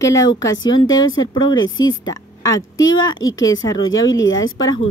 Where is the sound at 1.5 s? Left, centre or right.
Left.